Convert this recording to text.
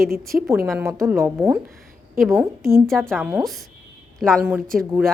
দিচ্ছি পরিমাণ মতো লবণ এবং 3 চা চামচ লাল মরিচের গুঁড়া।